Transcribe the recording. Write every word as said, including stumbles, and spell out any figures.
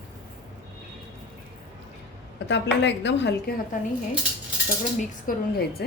आता आपल्याला एकदम हलक्या हाताने हे सगळं मिक्स करून घ्यायचं.